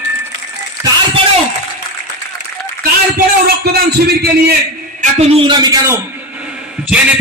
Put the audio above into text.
তারপরেও রক্তদান শিবিরকে নিয়ে এত নোংরামি কেন? যে নেতা